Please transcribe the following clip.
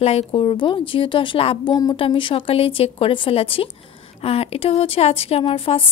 Apply করব, যেহেতু আসলে আব্বু আম্মুটা আমি সকালেই চেক করে ফেলেছি। আর এটা হচ্ছে আজকে আমার ফার্স্ট।